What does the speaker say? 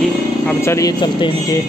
अब चलिए चलते हैं इनके।